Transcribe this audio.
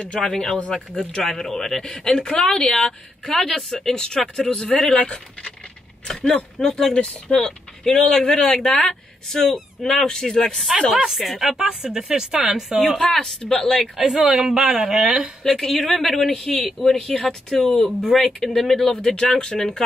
Driving, I was like a good driver already. And Klaudia's instructor was very like, no, not like this, no, you know, like very like that. So now she's like so scared. I passed it the first time, so you passed, but like it's not like I'm bad at it. Like you remember when he had to brake in the middle of the junction and